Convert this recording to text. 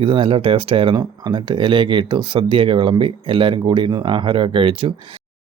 ഇത് നല്ല ടേസ്റ്റായിരുന്നു. എന്നിട്ട് ഇലയൊക്കെ ഇട്ടു, സദ്യയൊക്കെ വിളമ്പി, എല്ലാവരും കൂടി ഇരുന്ന് ആഹാരമൊക്കെ കഴിച്ചു.